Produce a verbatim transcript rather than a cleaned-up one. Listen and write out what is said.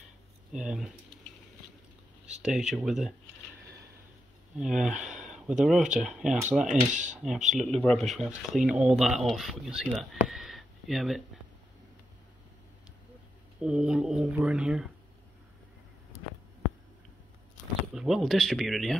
Um, stator with the uh, with the rotor. Yeah, so that is absolutely rubbish. We have to clean all that off. We can see that you have it all over in here. So it was well distributed, yeah.